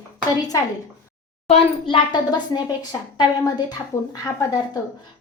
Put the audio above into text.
तरी चालेल, पण लाटत बसण्यापेक्षा तव्यामध्ये थापून हा पदार्थ.